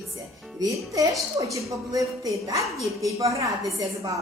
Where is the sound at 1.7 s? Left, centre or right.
Right.